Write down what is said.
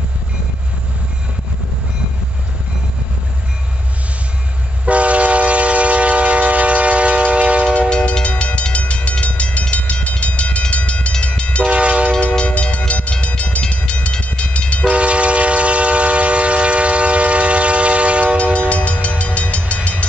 (no speech)